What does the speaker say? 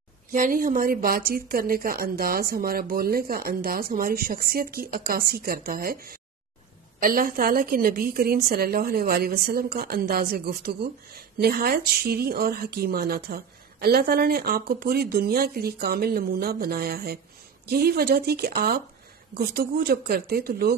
यानी हमारी बातचीत करने का अंदाज, हमारा बोलने का अंदाज हमारी शख्सियत की अक्कासी करता है। अल्लाह ताला के नबी करीम सल्लल्लाहु अलैहि वसल्लम का अंदाज़ गुफ्तगू निहायत शीरीं और हकीमाना था। अल्लाह ताला ने आपको पूरी दुनिया के लिए कामिल नमूना बनाया है। यही वजह थी कि आप गुफ्तगू जब करते तो लोग।